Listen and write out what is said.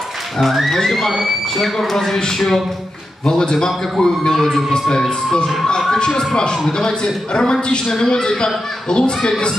Вальдемар, Человеку прозвище. Володя, вам какую мелодию поставить? Тоже. А, ты что я спрашиваю? Давайте романтичная мелодия, так, луцкая.